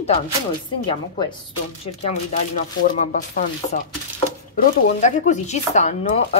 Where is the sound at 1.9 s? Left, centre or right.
Centre.